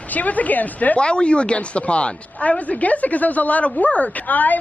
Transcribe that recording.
She was against it. Why were you against the pond? I was against it because it was a lot of work. I